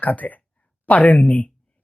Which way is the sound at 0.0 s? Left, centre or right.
Left.